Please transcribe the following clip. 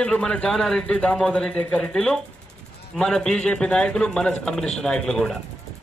మన జానారెడ్డి, దామోదర్ రెడ్డి, ఎగ్గారెడ్డిలు, మన బీజేపీ నాయకులు, మన కమ్యూనిస్టు నాయకులు కూడా.